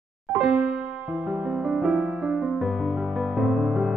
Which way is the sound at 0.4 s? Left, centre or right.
Centre.